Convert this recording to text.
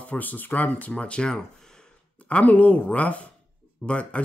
For subscribing to my channel. I'm a little rough, but I